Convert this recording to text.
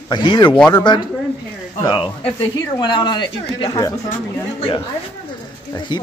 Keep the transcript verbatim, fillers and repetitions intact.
A heated waterbed? No. If the heater went out on it, you could get Yeah. hypothermia. Yeah. A heated.